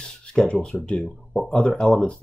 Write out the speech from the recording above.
Schedules are due or other elements.